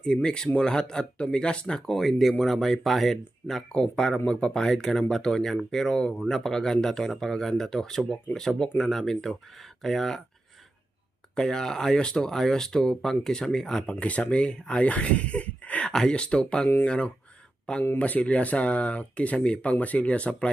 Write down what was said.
I-mix mo lahat at tumigas, nako, hindi mo na maipahid. Nako, parang magpapahid ka ng bato niyan. Pero napakaganda to, napakaganda to. Subok, subok na namin to. Kaya ayos to pang kisame, pang kisame, ayos to pang ano, pang masilya sa kisame, pang masilya sa.